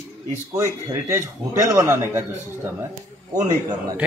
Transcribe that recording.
इसको एक heritage hotel बनाने का जो सिस्टम है वो नहीं करना चाहिए।